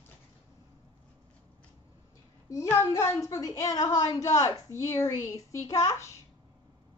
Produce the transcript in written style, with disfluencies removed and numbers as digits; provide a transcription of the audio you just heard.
Young Guns for the Anaheim Ducks, Jiri Sekac.